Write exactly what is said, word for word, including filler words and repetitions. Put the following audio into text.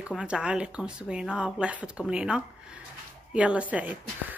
على تعاليقكم زوينة، والله يحفظكم لينا. يلا سعيد.